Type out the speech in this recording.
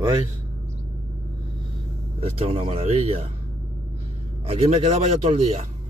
¿Veis? Esto es una maravilla. Aquí me quedaba yo todo el día.